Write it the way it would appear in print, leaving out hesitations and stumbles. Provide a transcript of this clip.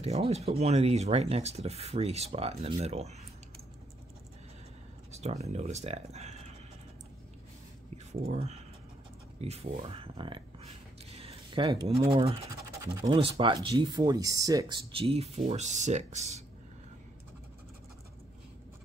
They always put one of these right next to the free spot in the middle. Starting to notice that. B4, B4. All right. Okay, one more bonus spot, G46, G46.